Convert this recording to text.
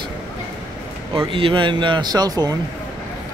Or even cell phone.